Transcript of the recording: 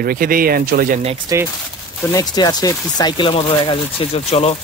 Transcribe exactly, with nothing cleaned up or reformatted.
রেখে দিই অ্যান্ড চলে যাই নেক্সটে। তো নেক্সটে আছে একটি সাইকেলের মতো দেখা যাচ্ছে, তো চলো।